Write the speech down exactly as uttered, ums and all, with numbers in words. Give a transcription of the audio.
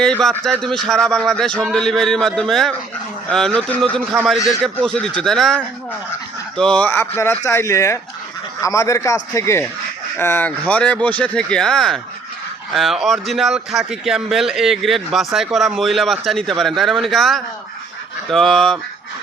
এই বাচ্চায় তুমি সারা বাংলাদেশ হোম ডেলিভারির মাধ্যমে আহ, নতুন নতুন খামারিদেরকে পৌঁছে দিচ্ছ, তাই না? তো আপনারা চাইলে আমাদের কাছ থেকে আহ, ঘরে বসে থেকে, হ্যাঁ, original Khakee Campbell A grade বাছাই করা মহিলা বাচ্চা নিতে পারেন, তাই না মনিকা? তো।